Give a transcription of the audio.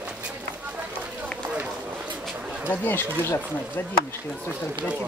За денежки держаться надо, за денежки. Надо с той стороны подойти.